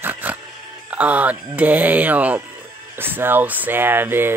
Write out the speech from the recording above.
Oh, damn. So savage.